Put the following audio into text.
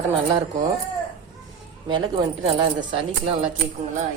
நல்லாயிருக்கும். மிளகு வந்துட்டு நல்லா இந்த சளிக்கெலாம் நல்லா கேட்குங்களா.